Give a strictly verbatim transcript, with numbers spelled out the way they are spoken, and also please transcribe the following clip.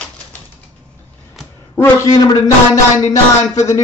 Rookie number to nine ninety-nine for the New